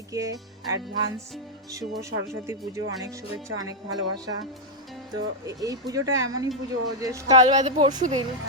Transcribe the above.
Advance শুভ সরস্বতী পুজো, অনেক শুভেচ্ছা, অনেক ভালোবাসা। তো এই পুজোটা এমনই পুজো যে কাল বাদে পরশু দিন।